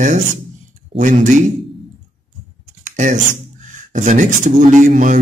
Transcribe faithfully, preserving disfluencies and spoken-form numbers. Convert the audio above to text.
As windy as. The next بيقول لي my.